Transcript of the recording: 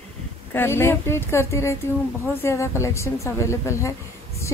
कर ले। अपडेट करती रहती हूँ, बहुत ज़्यादा कलेक्शंस अवेलेबल है।